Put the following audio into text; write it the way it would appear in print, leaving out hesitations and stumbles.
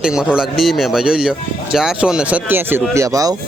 થોડાક ડીમ હે ભાઈ, જોઈ લો, 487 રૂપિયા ભાવ.